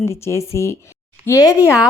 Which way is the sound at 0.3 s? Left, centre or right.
Left.